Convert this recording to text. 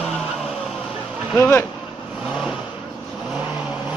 Perfect.